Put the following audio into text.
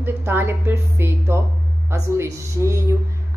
O detalhe é perfeito, ó. Azulejinho.